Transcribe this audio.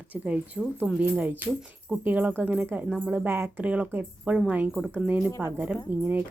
കഴിച്ചു, തുമ്പിയും കഴിച്ചു. കുട്ടികളൊക്കെ ഇങ്ങനെ നമ്മൾ ബേക്കറികളൊക്കെ എപ്പോഴും വാങ്ങിക്കൊടുക്കുന്നതിന് പകരം ഇങ്ങനെയൊക്കെ.